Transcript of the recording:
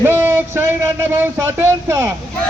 Lokshahir Annabhau साठेंचा.